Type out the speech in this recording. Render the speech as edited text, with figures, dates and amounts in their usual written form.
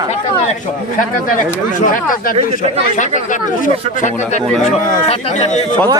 7100, 7100, 7200, 7200, 7300, 7300।